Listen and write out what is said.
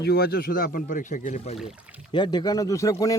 जीवाचं सुद्धा आपण परीक्षा केली पाहिजे. या ठिकाणी दुसरं कोणी.